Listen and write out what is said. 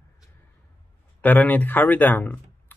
Tyranid Harridan.